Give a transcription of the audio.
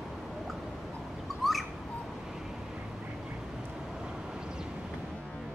(no speech)